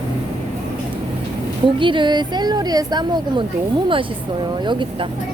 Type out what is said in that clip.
고기를 샐러리에 싸 먹으면 너무 맛있어요. 여기 있다.